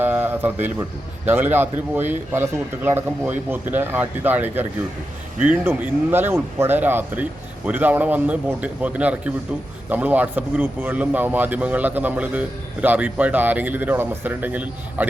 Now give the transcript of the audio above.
ശ്രദ്ധയിൽപ്പെട്ടു. ഞങ്ങൾ രാത്രി പോയി പല സുഹൃത്തുക്കളടക്കം പോയി പോത്തിനെ ആട്ടി താഴേക്ക് ഇറക്കി വിട്ടു. വീണ്ടും ഇന്നലെ ഉൾപ്പെടെ രാത്രി ഒരു തവണ വന്ന് പോത്തിനെ ഇറക്കി വിട്ടു. നമ്മൾ വാട്സപ്പ് ഗ്രൂപ്പുകളിലും നവമാധ്യമങ്ങളിലൊക്കെ നമ്മളിത് ഒരു അറിയിപ്പായിട്ട് ആരെങ്കിലും ഇതിന്റെ ഉടമസ്ഥരുണ്ടെങ്കിൽ.